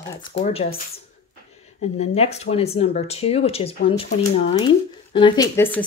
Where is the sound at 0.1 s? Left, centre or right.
Centre.